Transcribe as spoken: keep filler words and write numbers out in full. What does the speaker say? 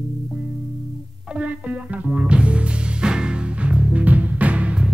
(no speech)